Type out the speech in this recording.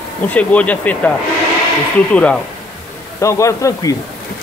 Não chegou de afetar o estrutural. Então agora tranquilo.